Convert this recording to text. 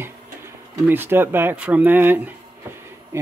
Let me step back from that.